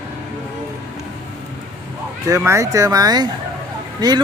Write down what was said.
เจอไหมเจอไหม นี่